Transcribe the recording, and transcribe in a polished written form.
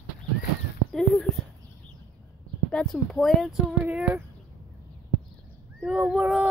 Dude, got some plants over here. Yo, what